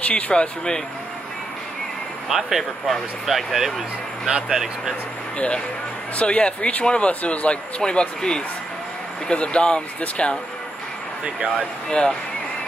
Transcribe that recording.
Cheese fries for me. My favorite part was the fact that it was not that expensive. Yeah. So yeah, for each one of us, it was like 20 bucks a piece because of Dom's discount. Thank God. Yeah.